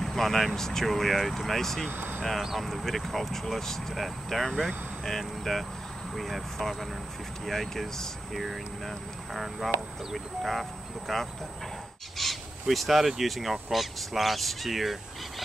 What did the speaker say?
My name's Giulio Demasi. I'm the viticulturalist at d'Arenberg, and we have 550 acres here in McLaren Vale that we look after. We started using Oclox last year.